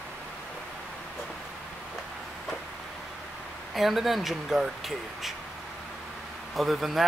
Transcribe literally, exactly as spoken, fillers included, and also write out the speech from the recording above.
And an engine guard cage. Other than that,